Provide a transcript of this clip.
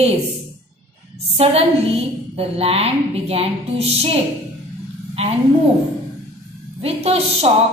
Suddenly, the land began to shake and move. With a shock.